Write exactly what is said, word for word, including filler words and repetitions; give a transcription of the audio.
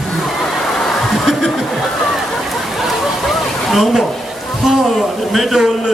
น้องบอกพ่อไม่โดนเลย.